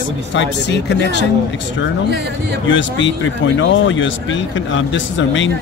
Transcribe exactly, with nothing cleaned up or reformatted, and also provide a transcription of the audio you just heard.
Type C connection, external, U S B three point oh, U S B. Um, this is our main.